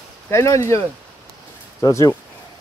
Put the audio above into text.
Salut, Didier. Ciao, ciao.